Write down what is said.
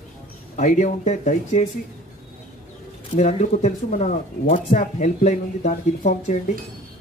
Idea ఉంటే దయచేసి మీరందరికీ తెలుసు, మన WhatsApp help line ఉంది, దానికి ఇన్ఫార్మ్ చేయండి.